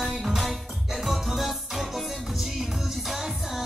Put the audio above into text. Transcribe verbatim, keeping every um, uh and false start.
のライフ、やることなすこと全部自由自在さ。